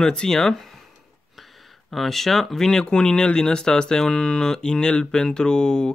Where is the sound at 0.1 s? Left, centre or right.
Centre.